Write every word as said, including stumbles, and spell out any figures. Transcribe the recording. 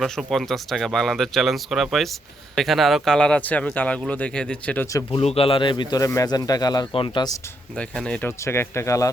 বারোশো পঞ্চাশ টাকা, বাংলাদেশ চ্যালেঞ্জ করা প্রাইস। এখানে আরো কালার আছে, আমি কালারগুলো দেখিয়ে দিচ্ছি। এটা হচ্ছে ব্লু কালারের ভিতরে magenta colour contrast. দেখেন, এটা হচ্ছে একটা কালার।